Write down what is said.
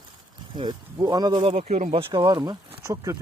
Evet, bu ana dala bakıyorum, başka var mı? Çok kötü.